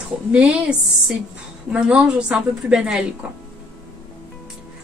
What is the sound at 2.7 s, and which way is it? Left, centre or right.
Speech, centre.